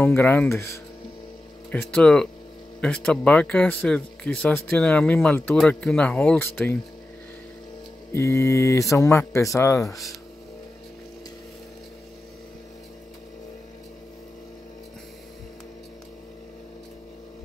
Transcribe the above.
Son grandes. Estas vacas quizás tienen la misma altura que una Holstein y son más pesadas.